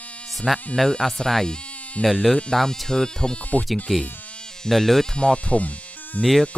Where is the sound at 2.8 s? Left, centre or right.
Left.